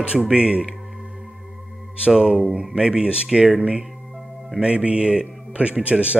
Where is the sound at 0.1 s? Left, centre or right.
Centre.